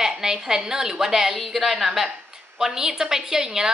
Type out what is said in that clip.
ปะใน planner หรือว่า diary ก็ได้นะแบบวันนี้จะไปเที่ยวอย่างเงี้ยแล้ว